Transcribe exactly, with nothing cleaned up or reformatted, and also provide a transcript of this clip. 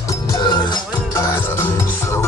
(no speech)